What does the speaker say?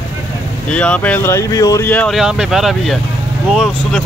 ये यहाँ पे लड़ाई भी हो रही है और यहाँ पे पहरा भी है। वो उसको देखो।